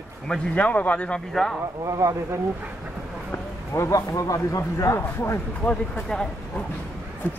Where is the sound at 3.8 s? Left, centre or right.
Left.